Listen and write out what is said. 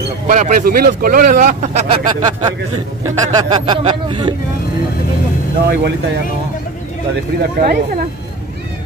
Para presumir los colores, ¿verdad? Un poquito menos. No, igualita ya no. La de Frida Kahlo.